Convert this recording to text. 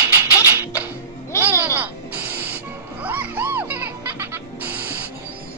No, no, no.